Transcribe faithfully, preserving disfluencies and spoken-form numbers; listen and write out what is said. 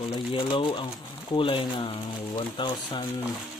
Kulay yellow ang kulay ng one thousand.